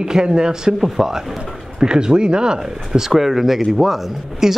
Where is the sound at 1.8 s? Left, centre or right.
Right.